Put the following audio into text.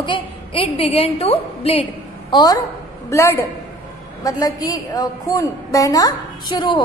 Okay, it began to bleed, और blood मतलब कि खून बहना शुरू हो।